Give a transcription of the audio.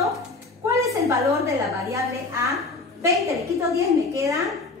¿Cuál es el valor de la variable A? 20, le quito 10, me quedan